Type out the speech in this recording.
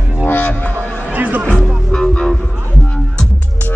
Gdzie jest do.